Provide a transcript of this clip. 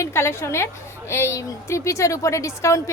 কালেকশনের এই থ্রি পিসের উপরে ডিসকাউন্ট।